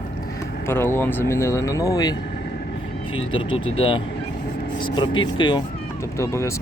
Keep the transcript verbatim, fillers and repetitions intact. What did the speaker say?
Поролон замінили на новий. Фільтр тут іде з пропіткою, тобто обов'язково.